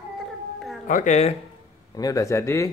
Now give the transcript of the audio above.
Oke, ini udah jadi.